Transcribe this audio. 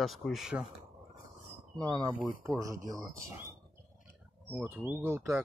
Еще. Но она будет позже делаться. Вот в угол так.